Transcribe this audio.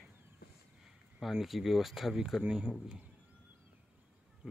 पानी की व्यवस्था भी करनी होगी।